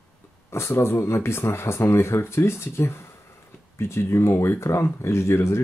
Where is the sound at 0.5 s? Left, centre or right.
Left.